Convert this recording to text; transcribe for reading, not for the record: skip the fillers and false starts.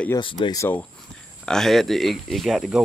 Yesterday, so I had to, it got to go.